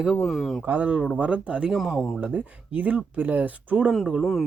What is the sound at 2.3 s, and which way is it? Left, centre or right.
Speech, right.